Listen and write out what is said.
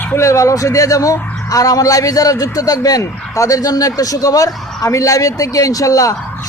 ফুলের ভালোবাসা দিয়ে যাবো। আর আমার লাইভে যারা যুক্ত থাকবেন তাদের জন্য একটা সুখবর, আমি লাইভের থেকে ইনশাল্লাহ।